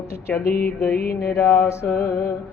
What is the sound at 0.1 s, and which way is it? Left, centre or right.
Mantra, left.